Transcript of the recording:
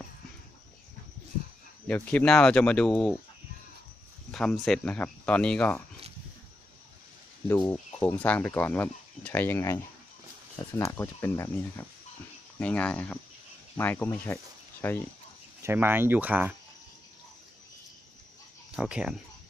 เดี๋ยวคลิปหน้าเราจะมาดู ทำเสร็จนะครับ ตอนนี้ก็ ดูโครงสร้างไปก่อนว่าใช้ยังไง ลักษณะก็จะเป็นแบบนี้นะครับ ง่ายๆนะครับ ไม้ก็ไม่ใช้ไม้ยูคา เท่าแขน